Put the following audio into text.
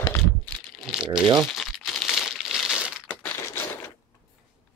There we go.